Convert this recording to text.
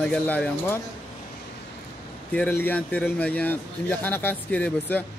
Terilmaganlari ham bor. Terilgan, terilmagan, kimga qanaqasi kerak bo'lsa.